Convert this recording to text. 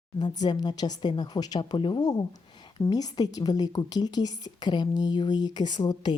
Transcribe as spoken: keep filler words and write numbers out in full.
Надземна частина хвоща польового містить велику кількість кремнієвої кислоти.